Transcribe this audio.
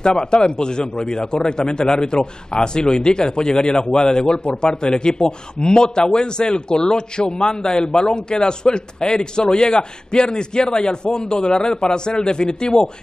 Estaba en posición prohibida, correctamente el árbitro así lo indica. Después llegaría la jugada de gol por parte del equipo motagüense. El Colocho manda el balón, queda suelta, Eric solo llega, pierna izquierda y al fondo de la red para hacer el definitivo.